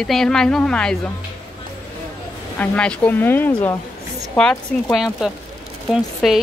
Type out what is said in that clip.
E tem as mais normais, ó. As mais comuns, ó. 4,50 com 6.